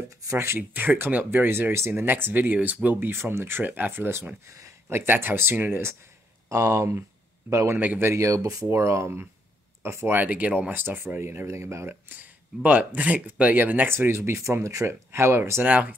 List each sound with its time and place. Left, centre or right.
0.4 s speech: right
4.5 s a sound: right
4.8 s speech: right
6.5 s speech: right
7.7 s speech: right
8.1 s speech: right
8.6 s speech: right
10.1 s speech: right
10.7 s speech: right
11.1 s speech: right
12.1 s speech: right
13.8 s speech: right
15.0 s speech: right
15.6 s speech: right